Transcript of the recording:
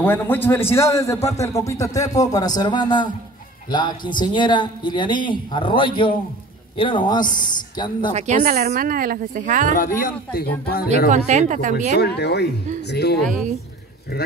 Bueno, muchas felicidades de parte del compita Tepo para su hermana, la quinceañera Ilianí Arroyo. Mira nomás, que anda. Aquí anda la hermana de la festejada. Radiante, compadre. Bien contenta también. El sol de hoy. Sí.